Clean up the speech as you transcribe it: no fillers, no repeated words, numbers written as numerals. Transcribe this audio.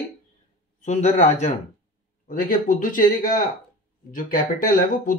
सुंदरराजन। और देखिए पुदुचेरी का जो कैपिटल है वो